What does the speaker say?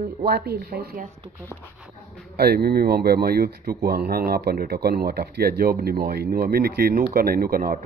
Wapi in 5 years to come? Ai, mimi mambo ya mayouth tu kuhanghanga hapa ndio itakuwa nimewatafutia job, nimewainua. Mi nikiinuka nainuka na watu.